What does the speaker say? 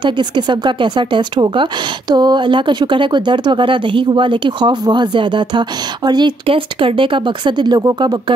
था किस किस्म का कैसा टेस्ट होगा। तो अल्लाह का शुक्र है कोई दर्द वगैरह नहीं हुआ, लेकिन खौफ बहुत ज़्यादा था। और ये टेस्ट करने का मकसद इन लोगों का।